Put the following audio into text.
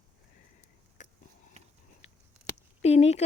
ปีนี้ก็